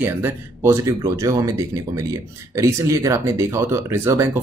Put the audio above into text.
के अंदर positive growth जो है वो हमें देखने को मिली है। रिसेंटली अगर आपने देखा हो तो reserve bank of